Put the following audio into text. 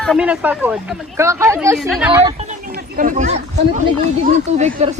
Kami nagpagod. Kakahit na CR. Kami po nag-iigib ng tubig pero.